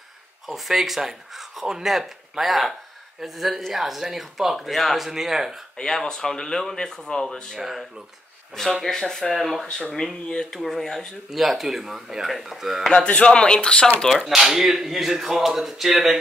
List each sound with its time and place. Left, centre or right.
0.5 s speech: centre
5.8 s speech: centre
8.8 s speech: centre
9.7 s speech: centre
10.5 s speech: centre
11.2 s speech: centre
12.9 s speech: left
14.2 s speech: centre